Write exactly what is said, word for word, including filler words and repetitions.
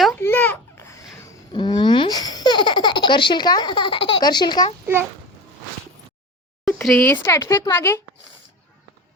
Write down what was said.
हम्म. करशील का? करशील का? Three, start. Fake मागे.